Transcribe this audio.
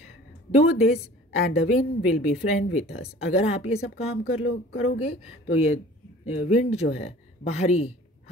Do this and the wind will be friend with us. अगर आप ये सब काम करोगे तो ये विंड जो है, बाहरी।